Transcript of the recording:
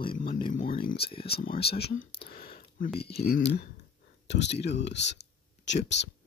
Monday morning's ASMR session. I'm going to be eating Tostitos chips.